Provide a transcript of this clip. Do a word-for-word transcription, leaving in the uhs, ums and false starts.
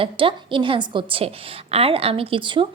কালারটা ইনহ্যান্স করছে। আর আমি কিছু।